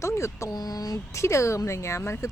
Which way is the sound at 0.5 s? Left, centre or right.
Left.